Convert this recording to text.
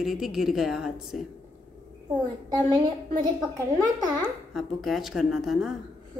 रही थी, गिर गया हाथ से। ओ, तो मैंने मुझे पकड़ना था। आपको कैच करना था ना।